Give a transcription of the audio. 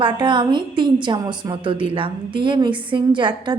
বাটা আমি 3 চামচ মতো দিলাম। দিয়ে মিক্সিং জারটা।